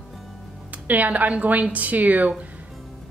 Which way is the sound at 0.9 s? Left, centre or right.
Right.